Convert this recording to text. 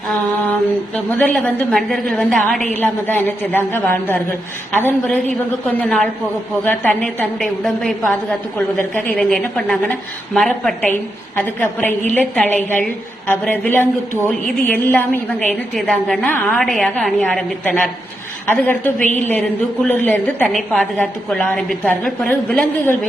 முதல்ல வந்து மனிதர்கள் வந்து ஆடை இல்லாம தான் என்ன செய்தாங்க, வாழ்ந்தார்கள். அதன் பிறகு இவங்க கொஞ்ச நாள் போக போக தன்னுடைய உடம்பை பாதுகாத்துக் கொள்வதற்காக இவங்க என்ன பண்ணாங்கன்னா மரப்பட்டை, அதுக்கப்புறம் இலைத்தழைகள், அப்புறம் விலங்கு தோல், இது எல்லாமே இவங்க என்ன செய்தாங்கன்னா ஆடையாக அணிய ஆரம்பித்தனர். அதுக்கடுத்து வெயில்ல இருந்து குளிர்ல இருந்து தன்னை பாதுகாத்துக் கொள்ள ஆரம்பித்தார்கள். பிறகு விலங்குகள்.